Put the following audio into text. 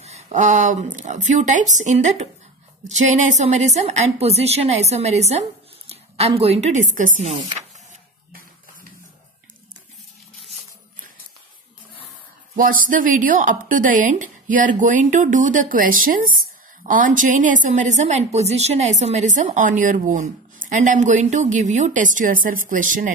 Few types in that chain isomerism and position isomerism I am going to discuss now. Watch the video up to the end. You are going to do the questions on chain isomerism and position isomerism on your own. And I am going to give you test yourself question.